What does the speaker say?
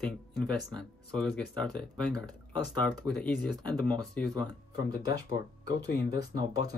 Investment. So let's get started. Vanguard. I'll start with the easiest and the most used one. From the dashboard, go to Invest Now button.